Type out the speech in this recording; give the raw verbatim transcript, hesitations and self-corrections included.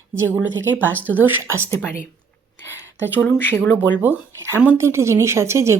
যেগুলো থেকে বাস্তুদোষ আসতে পারে। তা চলুন সেগুলো বলবো। এমন তিনটে জিনিস আছে যে।